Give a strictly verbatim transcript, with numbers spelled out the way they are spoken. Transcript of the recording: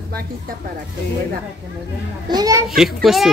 Bajita para que pueda. Hijo.